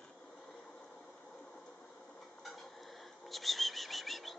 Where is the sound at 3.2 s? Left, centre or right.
Centre.